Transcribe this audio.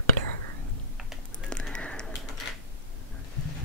Kleur.